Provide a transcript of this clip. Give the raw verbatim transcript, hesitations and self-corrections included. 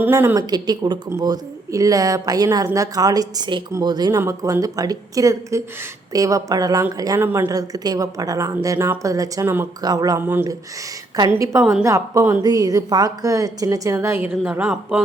பொண்ணை நம்ம கட்டி கொடுக்கும்போது, இல்லை பையனாக இருந்தால் காலேஜ் சேர்க்கும்போது நமக்கு வந்து படிக்கிறதுக்கு தேவைப்படலாம், கல்யாணம் பண்ணுறதுக்கு தேவைப்படலாம். அந்த நாற்பது லட்சம் நமக்கு அவ்வளோ அமௌண்ட்டு கண்டிப்பாக வந்து அப்போ வந்து இது பார்க்க சின்ன சின்னதாக இருந்தாலும் அப்போ.